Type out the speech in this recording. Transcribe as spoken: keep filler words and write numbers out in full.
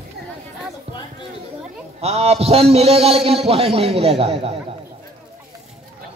हाँ, ऑप्शन मिलेगा लेकिन पॉइंट नहीं मिलेगा।